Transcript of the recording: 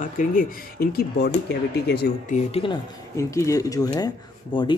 बात करेंगे इनकी बॉडी कैविटी कैसे होती है, ठीक है ना। इनकी जो है बॉडी।